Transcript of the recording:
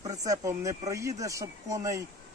Прицепом не проїде, щоб коней.